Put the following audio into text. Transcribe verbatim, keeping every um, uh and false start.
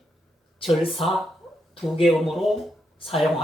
절사 두 개 음으로 사용합니다.